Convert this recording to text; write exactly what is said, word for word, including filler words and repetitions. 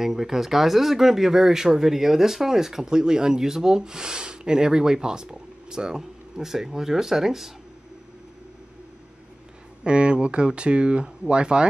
Because guys, this is going to be a very short video. This phone is completely unusable in every way possible. So let's see, we'll do our settings and we'll go to Wi-Fi.